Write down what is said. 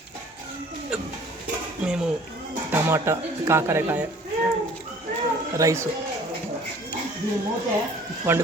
మేము టమాటా, కాకరకాయ, రైసు.